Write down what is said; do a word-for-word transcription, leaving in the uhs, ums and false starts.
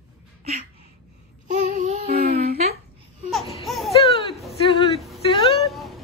Uh-huh. Toot, toot, toot.